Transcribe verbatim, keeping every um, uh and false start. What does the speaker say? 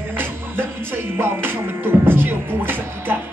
Let me tell you why we coming through. Chill boy said you got.